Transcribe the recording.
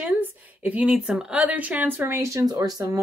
If you need some other transformations or some